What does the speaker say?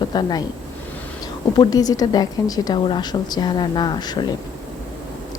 নাই। উপর দিয়ে যেটা দেখেন সেটা ওর আসল চেহারা না আসলে।